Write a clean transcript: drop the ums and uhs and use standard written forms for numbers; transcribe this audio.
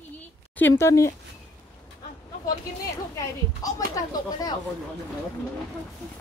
ชิมต้นนี้ อ่ะน้องฝนกินนี่ลูกใหญ่ดิเอาไปตัดตกไปแล้ว